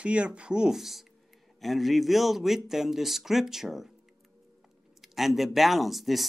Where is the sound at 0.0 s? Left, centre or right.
Right.